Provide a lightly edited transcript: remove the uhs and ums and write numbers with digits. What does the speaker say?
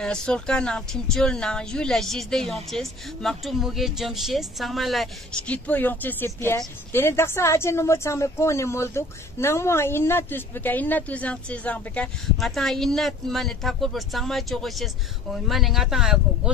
གསོལ་ཀ་ནང་ཁྲིམས་བཅོལ་ནང་ཡུལ་ལ་ཞི་བདེ་ཡོང་ཅེས་དམག་འཁྲུག་མུ་གེ་འཇོམས་ཤེས་ཚང་མ་ལ་སྐྱིད་པོ་ཡོང་ཅེས་སི་ཕི་ཡ། དེ་ནས་དག་ས་ཨ་ཅེ་ནོ་མོ་ཚང་མས་ཁོང་ནས་མོལ་འདུག། ནང་མོ་ཨིན་ན་དུས་པེ་ཀ་ཨིན་ན་དུས་བཟང་ཚེས་བཟང་པེ་ཀ་ང་ཏང་ཨིན་ན་མ་ནེ་མཐའ་འཁོར་པོ་གཙང་མ་ཅོ་གོ་ཤེས་མ་ནེ་ང་ཏང་དགོས།